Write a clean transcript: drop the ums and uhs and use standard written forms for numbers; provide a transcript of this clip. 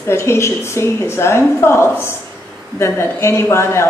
That he should see his own faults than that anyone